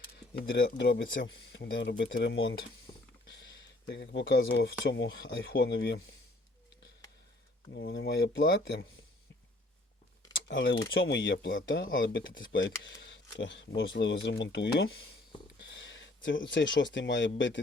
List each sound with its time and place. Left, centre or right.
0.5 s speech: left
7.7 s speech: left
10.3 s speech: left
12.1 s speech: left